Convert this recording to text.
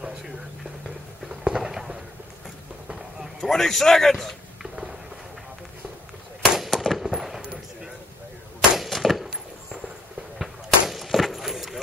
20 seconds.